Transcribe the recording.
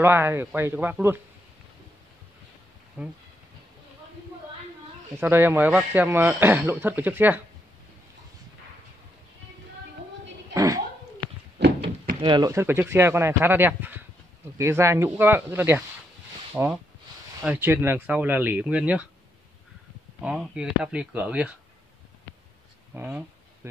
Loa để quay cho các bác luôn. Sau đây em mời các bác xem nội thất của chiếc xe. Đây là nội thất của chiếc xe, con này khá là đẹp. Cái da nhũ các bác rất là đẹp. Đó. Ở trên đằng sau là lỉ nguyên nhá. Đó, cái tắp ly cửa kia. Đó.